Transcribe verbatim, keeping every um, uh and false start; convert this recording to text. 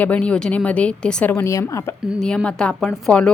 बहीण योजनेमध्ये ते सर्व नियम आप नियम आता आपण फॉलो.